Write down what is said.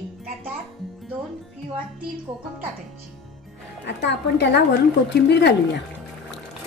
का त्यात 2 किंवा 3 कोकम टाकायची. आता आपण त्याला वरून कोथिंबीर घालूया.